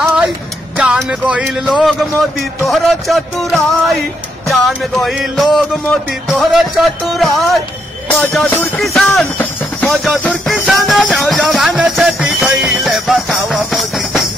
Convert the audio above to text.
जान गइल लोग मोदी तोहरो चतुराई, जान गइल लोग मोदी तोहरो चतुराई। मजदूर किसान, मजदूर किसान नौजवान चेती गइले, बतावा मोदी।